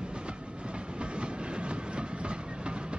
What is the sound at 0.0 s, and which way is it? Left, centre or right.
Train, right.